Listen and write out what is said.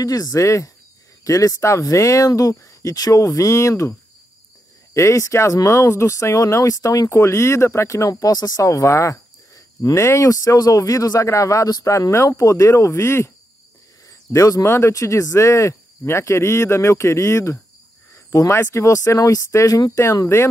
Dizer que Ele está vendo e te ouvindo. Eis que as mãos do Senhor não estão encolhidas para que não possa salvar, nem os seus ouvidos agravados para não poder ouvir. Deus manda eu te dizer, minha querida, meu querido, por mais que você não esteja entendendo